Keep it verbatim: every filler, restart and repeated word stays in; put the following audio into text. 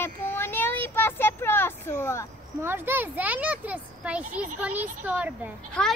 Punili pa se prosulo. Možda je zemljotres pa ih izgoni iz torbe.